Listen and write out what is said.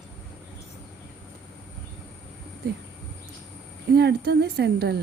ഇനി അടുത്തത് സെൻട്രൽ.